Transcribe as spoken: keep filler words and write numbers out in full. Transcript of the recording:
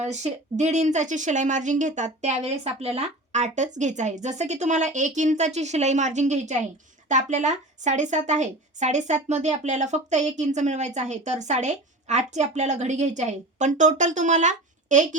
शि दीड इंचाची शिलाई मार्जिन घेतात त्यावेळेस आपल्याला आठच घ्यायचं आहे. जसं की तुम्हाला एक इंचाची शिलाई मार्जिन घ्यायची आहे तर आपल्याला साडेसात आहे, साडेसातमध्ये आपल्याला फक्त एक इंच मिळवायचं आहे, तर साडेआठची आपल्याला घडी घ्यायची आहे. पण टोटल तुम्हाला एक.